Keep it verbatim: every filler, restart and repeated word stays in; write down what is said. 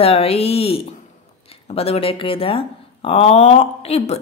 അപ്പോൾ അതിവിടെയൊക്കെ എഴുതാ. ആഇബ്.